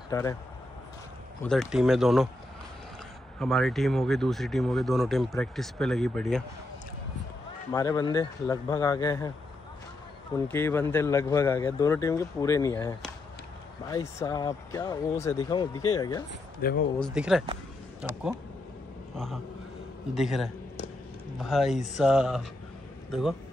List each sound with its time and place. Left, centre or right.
0.1 s a man's voice: centre
1.4 s speech: centre
3.3 s speech: centre
7.7 s a man's voice: centre
10.3 s a man's voice: centre
16.3 s speech: left
17.0 s a man's voice: centre